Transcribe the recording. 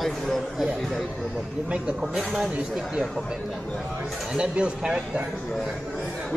Run every day for a month. You make the commitment, you stick to your commitment. And that builds character. Yeah.